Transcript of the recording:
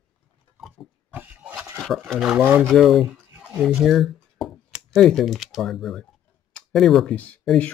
An Alonso in here. Anything we can find, really. Any rookies. Any